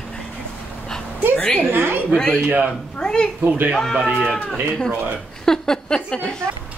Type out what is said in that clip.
Ready? With the pull down bloody hairdryer.